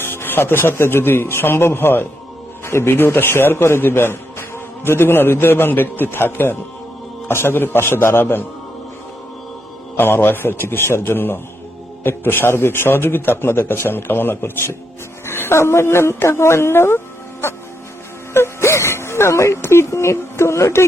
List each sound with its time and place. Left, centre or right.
0.0 s a man's voice: left
10.0 s a man's voice: left
18.3 s speech: left